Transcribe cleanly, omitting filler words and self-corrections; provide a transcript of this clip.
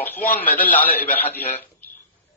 مرفوعا ما دل على إباحتها.